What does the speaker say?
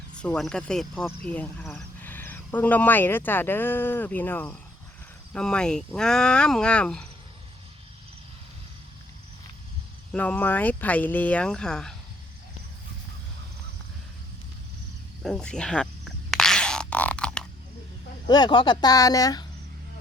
สวนเกษตรพอเพียงค่ะ เบิ่งหน่อไม้เด้อจ้าเด้อพี่น้อง หน่อไม้งามงาม หน่อไม้ไผ่เลี้ยงค่ะ เบิ่งสิหัก เอ้ยขอกระตาเนี่ย